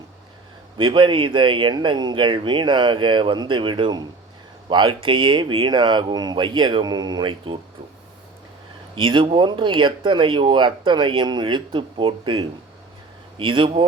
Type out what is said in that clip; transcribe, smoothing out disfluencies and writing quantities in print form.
விபரீத எண்ணங்கள் வீணாக வந்துவிடும். வாழ்க்கையே வீணாகும், வையகமும் உனை தூற்றும். இதுபோன்று எத்தனையோ அத்தனையும் இழுத்து போட்டு. இதுபோ.